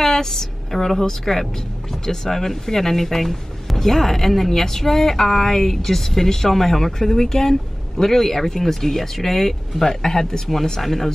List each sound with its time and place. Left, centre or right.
0.0 s a woman's voice: centre